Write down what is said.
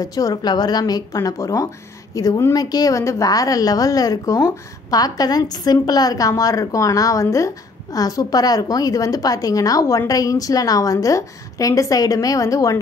வச்சு ஒரு ஃப்ளவர் தான் மேக் பண்ண போகிறோம். இது உண்மைக்கே வந்து வேறு லெவலில் இருக்கும். பார்க்க தான் சிம்பிளாக இருக்க மாதிரி இருக்கும், ஆனால் வந்து சூப்பராக இருக்கும். இது வந்து பார்த்திங்கன்னா 1.5 இன்ச்சில் நான் வந்து ரெண்டு சைடுமே வந்து 1.5.